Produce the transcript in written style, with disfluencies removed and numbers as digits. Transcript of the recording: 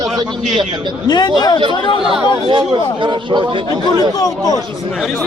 За ним ехать. Не, Царев нормальный чувак. И Куликов тоже.